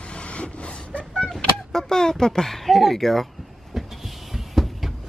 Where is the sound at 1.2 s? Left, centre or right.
Centre.